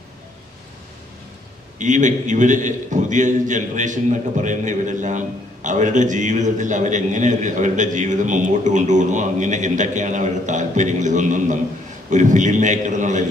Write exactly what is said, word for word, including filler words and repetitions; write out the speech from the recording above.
ഈ ഇവർ പുതിയ ജനറേഷൻ എന്നൊക്കെ പറയുന്ന ഇവരെല്ലാം അവരുടെ ജീവിതത്തിൽ അവരെങ്ങനെ അവരുടെ ജീവിതം മുമ്പോട്ട് കൊണ്ടുപോകണോ, അങ്ങനെ എന്തൊക്കെയാണ് അവരുടെ താല്പര്യങ്ങൾ, ഇതൊന്നും ഒരു ഫിലിം മേക്കർ എന്നുള്ള.